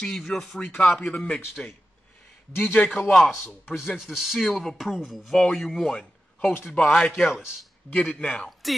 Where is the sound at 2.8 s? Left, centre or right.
Centre.